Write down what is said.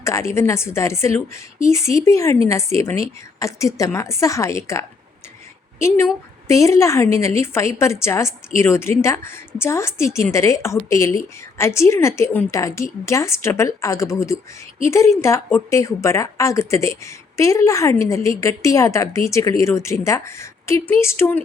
ಕಾರ್ಯವನ್ನು ಸುಧಾರಿಸಲು ಈ ಸೀಬೆಹಣ್ಣಿನ ಸೇವನೆ ಅತ್ಯುತ್ತಮ ಸಹಾಯಕ. ಇನ್ನು ಪೇರಲ ಹಣ್ಣಿನಲ್ಲಿ ಫೈಬರ್ ಜಾಸ್ತಿ ಇರೋದ್ರಿಂದ ಜಾಸ್ತಿ ತಿಂದರೆ ಹೊಟ್ಟೆಯಲ್ಲಿ ಅಜೀರ್ಣತೆ ಉಂಟಾಗಿ ಗ್ಯಾಸ್ ಟ್ರಬಲ್ ಆಗಬಹುದು. ಇದರಿಂದ ಹೊಟ್ಟೆ ಉಬ್ಬರ ಆಗುತ್ತದೆ. ಪೇರಲ ಹಣ್ಣಿನಲ್ಲಿ ಗಟ್ಟಿಯಾದ ಬೀಜಗಳು ಇರೋದ್ರಿಂದ ಕಿಡ್ನಿ ಸ್ಟೋನ್.